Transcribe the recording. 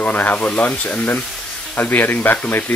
Gonna have a lunch and then I'll be heading back to my place.